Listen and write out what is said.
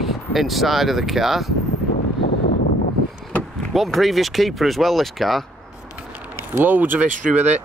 Inside of the car. One previous keeper as well, this car. Loads of history with it.